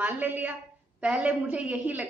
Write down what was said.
ले लिया। पहले मुझे यही लगता।